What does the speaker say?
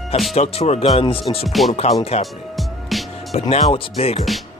Have stuck to her guns in support of Colin Kaepernick. But now it's bigger.